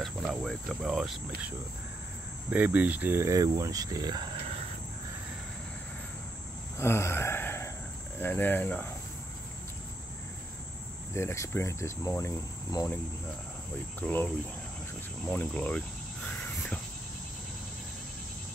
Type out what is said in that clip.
That's when I wake up. I always make sure baby's there, everyone's there. And then experience this morning glory, morning glory.